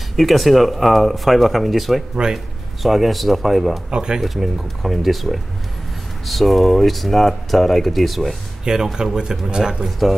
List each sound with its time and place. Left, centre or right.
0.1 s speech: centre
3.9 s speech: centre
4.2 s speech: centre
8.6 s speech: centre
9.8 s speech: centre